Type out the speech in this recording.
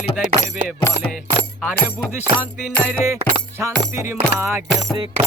তাই ভেবে বলে, আরে বুঝি শান্তি নাই রে, শান্তির মা গেছে।